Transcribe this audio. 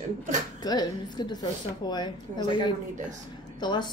Good. It's good to throw stuff away. I was like, I don't need this. The less